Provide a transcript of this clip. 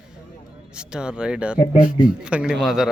Star raider. Kabaddi. Pangani Madara.